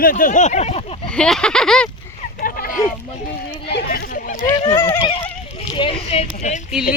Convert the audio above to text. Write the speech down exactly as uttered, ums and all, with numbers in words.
ಇಲ್ಲಿ.